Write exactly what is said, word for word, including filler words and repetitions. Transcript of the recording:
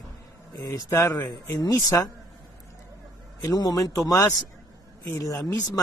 eh, estar en misa. En un momento más, en la misma.